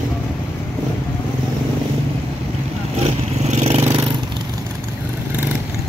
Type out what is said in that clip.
(no speech)